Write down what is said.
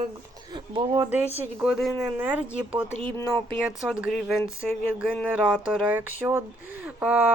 Було 10 годин енергії, потрібно 500 гривень. Це від генератора. Якщо